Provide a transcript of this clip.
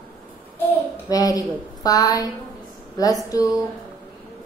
8. Very good. 5 plus 2.